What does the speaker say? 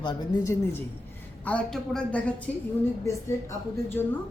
পারবেন নিজে নিজেই। আর একটা প্রোডাক্ট দেখাচ্ছি, ইউনিক ব্রেসলেট আপুদের জন্য।